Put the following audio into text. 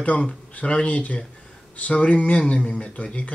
Потом сравните с современными методиками.